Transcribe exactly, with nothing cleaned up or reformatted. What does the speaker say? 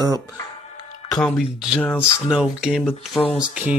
up. Call me Jon Snow, Game of Thrones King.